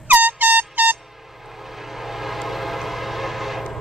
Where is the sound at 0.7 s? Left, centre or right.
Right.